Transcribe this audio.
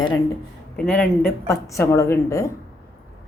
പിന്നെ രണ്ട് പച്ചമുളകുണ്ട്.